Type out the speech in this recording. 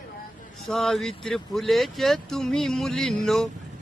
सावित्री फुलेचे तुम्ही मुलींनो.